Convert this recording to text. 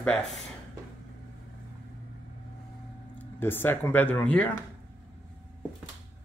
Bath. The second bedroom here.